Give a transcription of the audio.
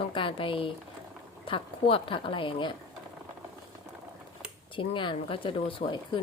ต้องการไป ถักควบถักอะไรอย่างเงี้ย ชิ้นงานมันก็จะดูสวยขึ้น